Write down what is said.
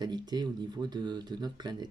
Au niveau de notre planète.